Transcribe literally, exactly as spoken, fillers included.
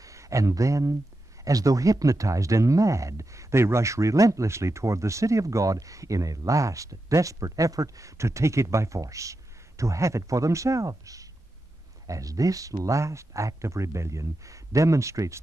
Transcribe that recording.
And then, as though hypnotized and mad, they rush relentlessly toward the city of God in a last desperate effort to take it by force, to have it for themselves. As this last act of rebellion demonstrates